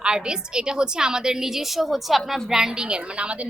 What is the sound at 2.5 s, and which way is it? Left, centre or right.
Speech, centre.